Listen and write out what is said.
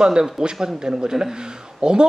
내면 50% 되는 거잖아요. 어마.